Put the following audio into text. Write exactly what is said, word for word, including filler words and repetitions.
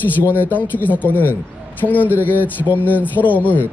직원의 땅 투기 사건은 청년들에게 집 없는 서러움을.